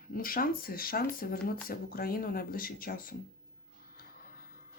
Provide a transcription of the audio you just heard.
Ну, шанси вернутися в Україну найближчим часом.